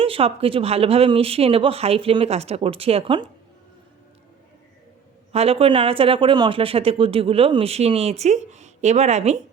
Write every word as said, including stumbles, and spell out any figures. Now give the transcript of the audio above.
সব কিছু ভালোভাবে মিশিয়ে নেব। হাই ফ্লেমে কাজটা করছি এখন। ভালো করে নাড়াচাড়া করে মশলার সাথে কুদরিগুলো মিশিয়ে নিয়েছি। এবার আমি